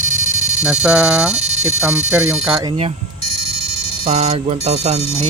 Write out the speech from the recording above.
Nasa 8 ampere yung kain niya. Pag 1,000.